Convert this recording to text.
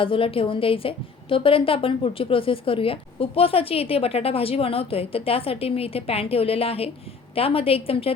बाजूला ठेवून द्यायचे. तोपर्यंत आपण पुढची प्रोसेस करूया. उपवासाची इथे बटाटा भाजी बनवतोय, तर त्यासाठी मी इथे पॅन ठेवलेला आहे. त्यामध्ये 1 चमचा.